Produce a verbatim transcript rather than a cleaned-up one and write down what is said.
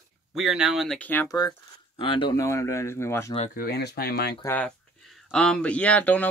We are now in the camper. I don't know what I'm doing. I'm just gonna be watching Roku and just playing Minecraft. Um, but yeah, don't know.